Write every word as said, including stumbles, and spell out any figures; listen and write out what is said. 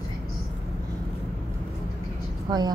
Oh ya.